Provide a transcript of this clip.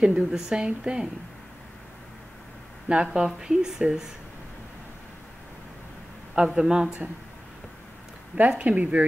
Can do the same thing. Knock off pieces of the mountain. That can be very